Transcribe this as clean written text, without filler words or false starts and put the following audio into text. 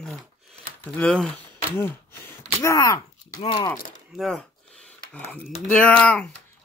No. No. No. No. No.